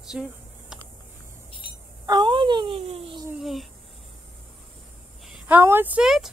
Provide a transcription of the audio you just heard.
How was it?